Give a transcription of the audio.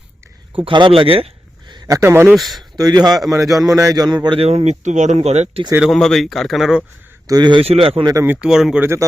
খুব খারাপ লাগে, একটা মানুষ তৈরি হয় মানে জন্ম নেয়, জন্মের পরে যেমন মৃত্যুবরণ করে, ঠিক সেইরকমভাবেই কারখানারও তৈরি হয়েছিল, এখন এটা মৃত্যুবরণ করেছে।